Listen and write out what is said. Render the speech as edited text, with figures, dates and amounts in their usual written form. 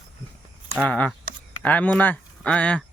আয়, আয়, আয় মুন, আয়, আয়, আয়।